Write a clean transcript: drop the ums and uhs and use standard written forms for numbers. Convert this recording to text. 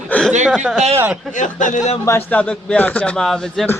Cengiz Tayar. İlk başladık bir akşam abicim.